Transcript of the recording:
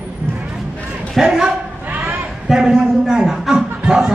ใช่ไหมครับ ได้ไม่ได้ก็ต้องได้ละอ่ะขอ